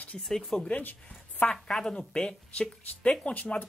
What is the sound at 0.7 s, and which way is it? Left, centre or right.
Speech, left.